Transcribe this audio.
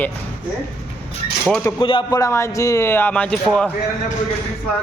పో తుక్కు చెప్పడా మంచి ఆ మంచి పో.